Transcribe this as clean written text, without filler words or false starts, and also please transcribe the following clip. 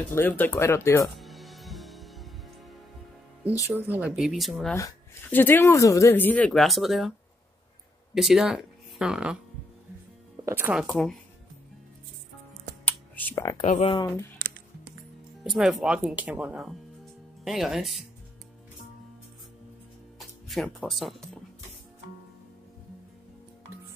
Lived like right up there. I'm not sure if I have like babies or that. I think it moves over there. You see that grass over there? You see that? I don't know. That's kind of cool. Just back around. This is my vlogging camera now. Hey guys. I'm just gonna post something.